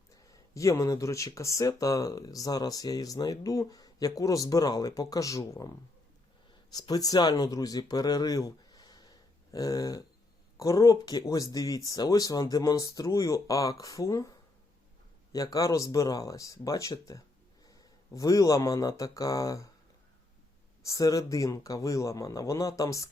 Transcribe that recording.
Є в мене, до речі, касета, зараз я її знайду, яку розбирали, покажу вам. Спеціально, друзі, перерив коробки. Ось дивіться, ось вам демонструю акфу, яка розбиралась. Бачите? Виламана така серединка, виламана. Вона там.